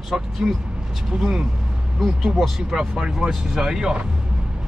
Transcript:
Só que tinha um tipo de um tubo assim pra fora, igual esses aí, ó.